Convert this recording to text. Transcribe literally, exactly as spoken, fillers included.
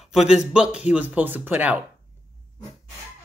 For this book he was supposed to put out.